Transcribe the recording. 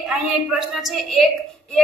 અહીંયા એક પ્રશ્ન છે, એક.